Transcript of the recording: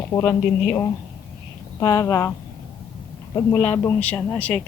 Kuran dinhi oh. Para pag mulabong siya na siya.